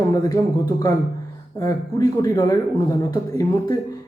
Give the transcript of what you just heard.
আমরা দেখলাম গতকাল 20 কোটি ডলারের অনুদান, অর্থাৎ এই মুহূর্তে।